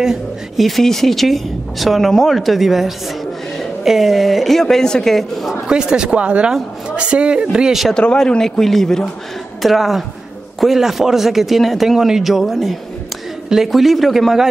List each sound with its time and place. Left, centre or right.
0.0 s speech: centre
0.7 s speech: centre
5.7 s speech: centre
7.9 s a man's voice: centre